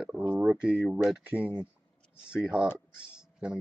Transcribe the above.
Rookie Red King Seahawks. Gonna